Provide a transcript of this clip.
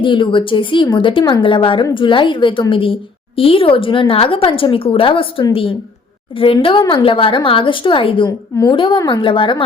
తేదీలు వచ్చేసి మొదటి మంగళవారం జూలై 29. ఈ రోజున నాగపంచమి కూడా వస్తుంది. రెండవ మంగళవారం ఆగస్టు 5, మూడవ మంగళవారం.